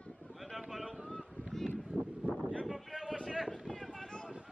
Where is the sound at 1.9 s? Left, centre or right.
Right.